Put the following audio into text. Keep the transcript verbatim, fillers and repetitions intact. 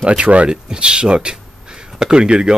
I tried it. It sucked. I couldn't get it going.